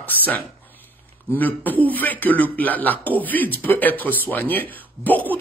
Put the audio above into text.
Vaccin ne prouvait que la COVID peut être soignée, beaucoup.